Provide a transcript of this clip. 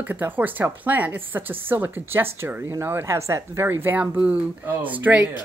Look at the horsetail plant. It's such a silica gesture, you know. It has that very bamboo straight.